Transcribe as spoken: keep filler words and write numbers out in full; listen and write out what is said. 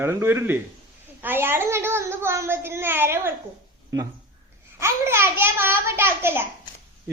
അയാളുണ്ട് വരില്ലേ? അയാൾ ഇങ്ങോട്ട് വന്ന് പോകുമ്പോഴത്തേന് നേരെ വെളുക്കും. എന്നാ. അങ്ങോട്ട് കാട്ടിയാ പാവപ്പെട്ട ആൾക്കല്ല.